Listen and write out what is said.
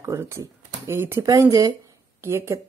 କରୁଛି। ଏଇଥିପାଇଁ ଯେ କିଏ।